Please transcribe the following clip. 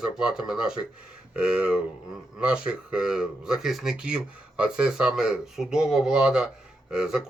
Зарплатами наших захисників, а це саме судова влада,